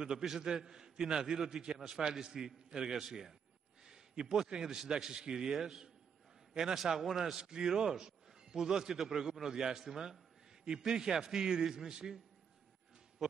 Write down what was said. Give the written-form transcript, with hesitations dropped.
Αντιμετωπίσετε την αδήλωτη και ανασφάλιστη εργασία. Ειπώθηκαν για τις συντάξεις χειρίας, ένας αγώνας σκληρός που δόθηκε το προηγούμενο διάστημα. Υπήρχε αυτή η ρύθμιση. Ο